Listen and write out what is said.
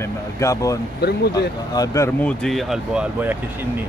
Gabon, Bermudy. Bermudy albo jakieś inne.